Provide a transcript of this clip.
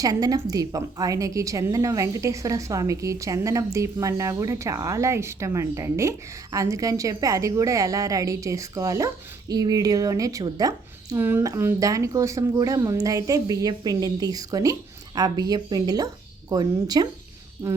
చందనపు దీపం. ఆయనకి చందనం, వెంకటేశ్వర స్వామికి చందనపు దీపం అన్నా కూడా చాలా ఇష్టం అంటండి. అందుకని చెప్పి అది కూడా ఎలా రెడీ చేసుకోవాలో ఈ వీడియోలోనే చూద్దాం. దానికోసం కూడా ముందైతే బియ్యం పిండిని తీసుకొని ఆ బియ్యం పిండిలో కొంచెం